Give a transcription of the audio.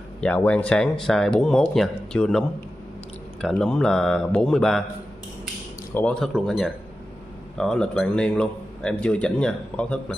Dạ quang sáng size 41 nha, chưa núm. Cả núm là 43. Có báo thức luôn cả nhà. Đó, lịch vạn niên luôn, em chưa chỉnh nha, báo thức nè.